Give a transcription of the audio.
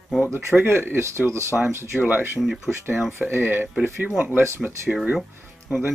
Well, the trigger is still the same, so dual action, you push down for air, but if you want less material, well then